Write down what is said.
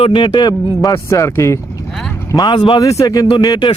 নেটে বাজছে আর কি, মাছ বাজিছে কিন্তু নেটে।